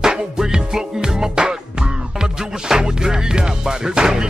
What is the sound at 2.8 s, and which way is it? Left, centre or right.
Music, right.